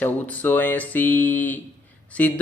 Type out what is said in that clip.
1480.